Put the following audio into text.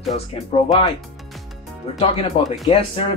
Hotels can provide. We're talking about the guest service.